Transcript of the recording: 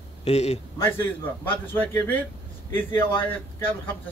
اي. ما يسوي أسبوع بعد شوي كبير يجي واحد كان 5.